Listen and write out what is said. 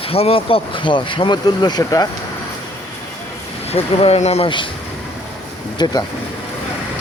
সমকক্ষ, সমতুল্য সেটা শুক্রবারের নামাজ যেটা।